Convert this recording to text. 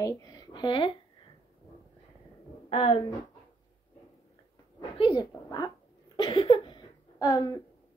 Here. Please ignore that.